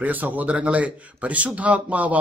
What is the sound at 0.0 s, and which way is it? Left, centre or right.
Speech, right.